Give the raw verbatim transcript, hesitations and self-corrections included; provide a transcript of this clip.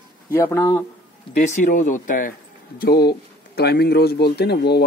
ये अपना देसी रोज होता है, जो क्लाइंबिंग रोज बोलते हैं ना, वो।